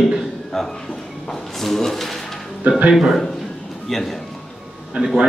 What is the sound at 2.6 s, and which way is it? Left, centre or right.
Speech, right.